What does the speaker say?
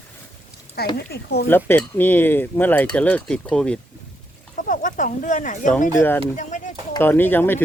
ไก่ไม่ติดโควิด แล้วเป็ดนี่เมื่อไหร่จะเลิกติดโควิด เขาบอกว่า2 เดือนอ่ะ 2 เดือน ยังไม่ได้โทร ตอนนี้ยังไม่ถึง